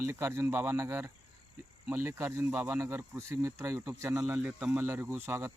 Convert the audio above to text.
ಮಲ್ಲಿಕಾರ್ಜುನ್ ಬಾಬಾನಗರ್, ಮಲ್ಲಿಕಾರ್ಜುನ್ ಬಾಬಾನಗರ್ ಕೃಷಿ ಮಿತ್ರ ಯೂಟ್ಯೂಬ್ ಚಾನಲ್ನಲ್ಲಿ ತಮ್ಮೆಲ್ಲರಿಗೂ ಸ್ವಾಗತ.